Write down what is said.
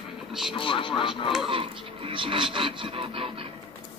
The stores were closed. Please exit the building.